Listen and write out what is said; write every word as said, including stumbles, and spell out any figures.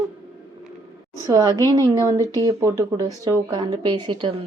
So again இங்கே வந்து டீயை போட்டு குடிச்சிட்டு உட்காந்து பேசிகிட்டு இருந்தோம்.